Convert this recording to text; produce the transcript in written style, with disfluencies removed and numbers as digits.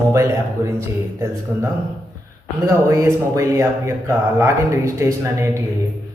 Mobile app గురించి తెలుసుకుందాం. ముందుగా OAS mobile app యొక్క లాగిన్ రిజిస్ట్రేషన్ అనేటి.